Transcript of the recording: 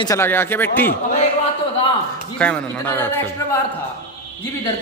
चला गया क्या बेटी? अब एक बात तो बता, क्या मैंने इतना ज्यादा एक्स्ट्रा बार था ये भी इधर।